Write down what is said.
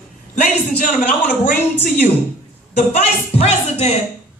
Ladies and gentlemen, I want to bring to you the Vice President.